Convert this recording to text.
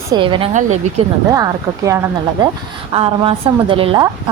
സേവനങ്ങൾ ലഭിക്കുന്നത് ആർക്കൊക്കെയാണെന്നുള്ളത്. 6 മാസം മുതലുള്ള